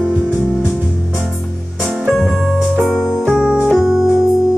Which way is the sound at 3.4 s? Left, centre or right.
Right.